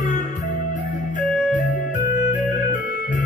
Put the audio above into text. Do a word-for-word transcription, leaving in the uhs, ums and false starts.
(no speech)